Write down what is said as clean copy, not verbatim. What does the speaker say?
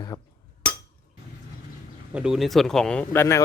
ครับ มาดูในส่วนของด้านหน้า